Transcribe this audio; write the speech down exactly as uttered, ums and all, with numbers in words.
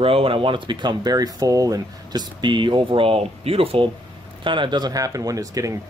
Grow, and I want it to become very full and just be overall beautiful. Kinda doesn't happen when it's getting